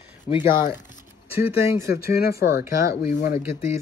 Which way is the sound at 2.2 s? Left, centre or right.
Left.